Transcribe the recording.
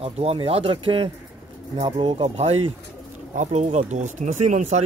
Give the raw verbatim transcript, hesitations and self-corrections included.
और दुआ में याद रखें। मैं आप लोगों का भाई, आप लोगों का दोस्त नसीम अंसारी।